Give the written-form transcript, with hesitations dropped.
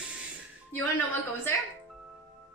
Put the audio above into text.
You want to know what goes there?